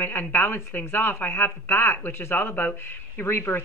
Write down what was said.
And balance things off, I have the bat, which is all about rebirth.